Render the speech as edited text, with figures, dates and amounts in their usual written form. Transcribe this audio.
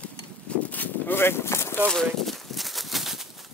Moving. Covering.